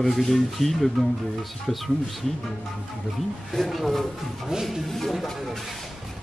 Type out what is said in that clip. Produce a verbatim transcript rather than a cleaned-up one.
Révélé utile dans des situations aussi de, de, de la vie.